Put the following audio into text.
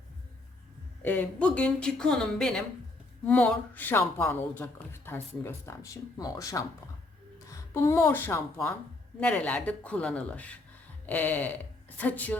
Bugünkü konum benim mor şampuan olacak. Ay, tersini göstermişim. Mor şampuan. Bu mor şampuan nerelerde kullanılır? Saçı